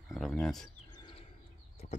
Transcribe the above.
Равнять. Только